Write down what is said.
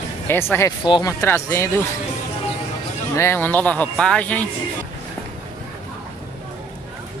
Essa reforma trazendo, né, uma nova roupagem.